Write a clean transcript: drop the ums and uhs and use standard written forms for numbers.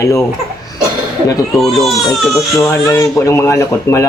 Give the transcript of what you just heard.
Ano, natutulog. Ay kagustuhan na rin po ng mga anak ko at